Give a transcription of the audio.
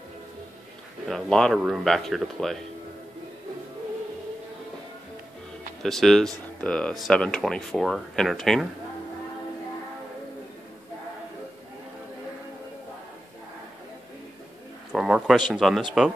And a lot of room back here to play. This is the 724 Entertainer. For more questions on this boat,